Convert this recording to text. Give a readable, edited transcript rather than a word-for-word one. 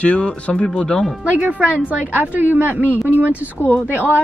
Do, some people don't. Like your friends, like after you met me, when you went to school, they all